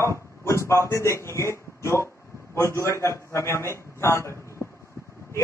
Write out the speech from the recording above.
हम कुछ बातें देखेंगे जो कॉन्जुगेट करते समय हमें ध्यान रखनी है।